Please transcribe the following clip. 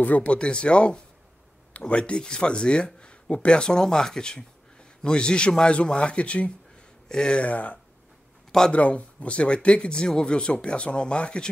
O potencial, vai ter que fazer o personal marketing. Não existe mais o marketing padrão. Você vai ter que desenvolver o seu personal marketing.